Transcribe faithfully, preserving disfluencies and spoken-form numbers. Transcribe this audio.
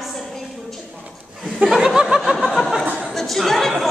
Said hey to a chipmunk. The genetic